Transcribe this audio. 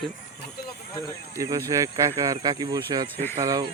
এপাশে এক কাকা আর কাকি বসে আছে, তারাও।